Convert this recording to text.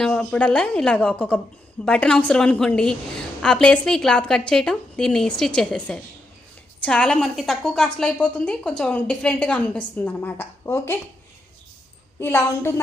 అప్పుడల్లా ఇలాగ ఒక్కొక్క బటన్ అవసరం అనుకోండి, ఆ ప్లేస్లో ఈ క్లాత్ కట్ చేయటం, దీన్ని స్టిచ్ చేసేసాడు. చాలా మనకి తక్కువ కాస్ట్లో అయిపోతుంది, కొంచెం డిఫరెంట్గా అనిపిస్తుంది అనమాట. ఓకే, ఇలా ఉంటుంది.